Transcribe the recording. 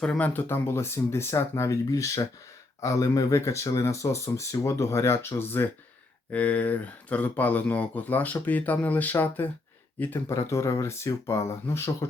Експерименту там було 70, навіть більше, але ми викачали насосом всю воду гарячу з твердопаливного котла, щоб її там не лишати, і температура в РС впала. Ну, що хочу.